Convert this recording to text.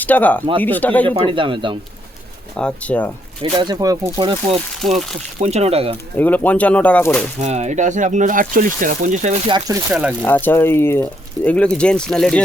টাকা, 30 টাকায় জুতো। পানির দামের দাম। আচ্ছা। এটা আছে পড়বে 55 টাকা। এগুলো 55 টাকা করে। হ্যাঁ, এটা আছে আপনার 48 টাকা, 50 টাকা বেশি, 48 টাকা লাগবে। আচ্ছা, ওই এগুলো কি জেন্টস না লেডিস?